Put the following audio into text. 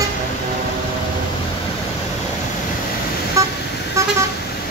(no speech)